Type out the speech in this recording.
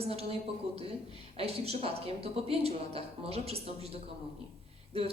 Wyznaczonej pokuty, a jeśli przypadkiem, to po 5 latach może przystąpić do komunii. Gdyby